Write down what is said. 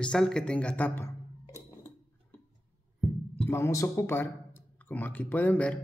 Cristal que tenga tapa. Vamos a ocupar, como aquí pueden ver,